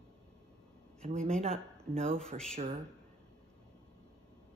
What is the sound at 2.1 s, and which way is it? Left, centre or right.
Speech, centre.